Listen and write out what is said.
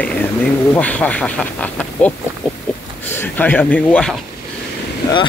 Wow. I mean, wow.